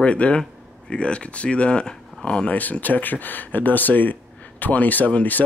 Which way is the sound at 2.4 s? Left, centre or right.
Left.